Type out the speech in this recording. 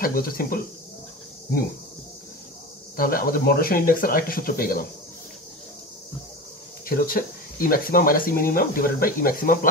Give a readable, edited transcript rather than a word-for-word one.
থাকবে হচ্ছে simple mu. তাহলে আমাদের মডারেশন ইন্ডেক্সের আরেকটা সূত্র পেয়ে গেলাম, সেটা হচ্ছে E maximum minus E minimum divided by E maximum plus।